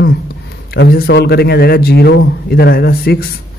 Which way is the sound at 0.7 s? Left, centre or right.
Left.